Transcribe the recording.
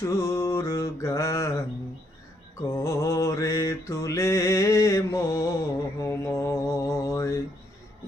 সুর গান করে তুলে মোহময়।